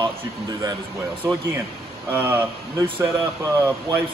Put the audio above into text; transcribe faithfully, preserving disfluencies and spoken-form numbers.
You can do that as well. So again, uh, new setup of wave.